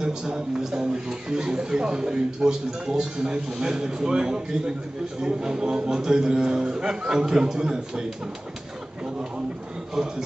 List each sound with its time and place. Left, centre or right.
0.0 s a man's voice: centre